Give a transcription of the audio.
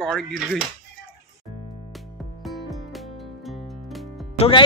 और गिर गई। तो।